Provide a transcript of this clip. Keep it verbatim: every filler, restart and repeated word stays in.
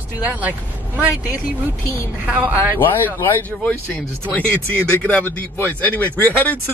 Do that, like my daily routine, how I wake up. Why, why did your voice change? It's twenty eighteen. They could have a deep voice. Anyways, we're headed to